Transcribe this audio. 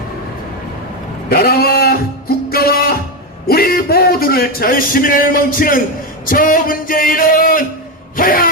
나라와 국가와 우리 모두를 자유시민을 망치는 저 문재인은 하야!